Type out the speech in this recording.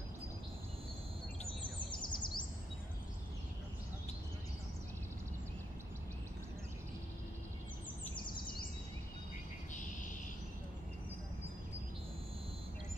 (no speech)